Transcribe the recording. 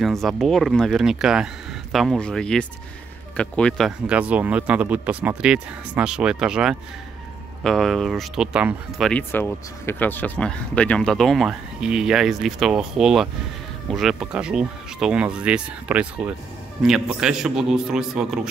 Забор, наверняка там уже есть какой-то газон. Но это надо будет посмотреть с нашего этажа, что там творится. Вот как раз сейчас мы дойдем до дома, и я из лифтового холла уже покажу, что у нас здесь происходит. Нет, пока еще благоустройство вокруг.